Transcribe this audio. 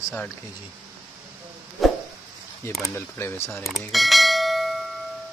60 kg। ये बंडल पड़े हुए सारे देख रहे।